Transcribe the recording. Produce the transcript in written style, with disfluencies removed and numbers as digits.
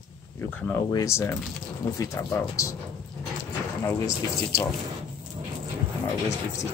You can always move it about. You can always lift it up. You can always lift it.